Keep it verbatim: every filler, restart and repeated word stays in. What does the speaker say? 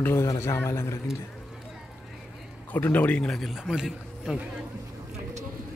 பண்ணுறதுக்கான சாமான்லாம் கிடக்குங்க. கொட்டுண்டபடியும் கிடக்கு. இல்லை மதி. ஓகே.